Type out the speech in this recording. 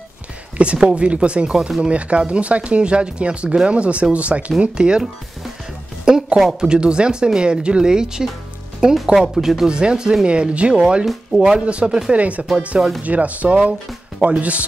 Esse polvilho que você encontra no mercado num saquinho já de 500 gramas, você usa o saquinho inteiro. Um copo de 200 ml de leite, um copo de 200 ml de óleo, o óleo da sua preferência, pode ser óleo de girassol, óleo de